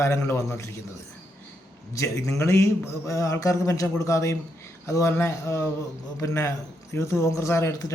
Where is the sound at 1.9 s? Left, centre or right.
Left.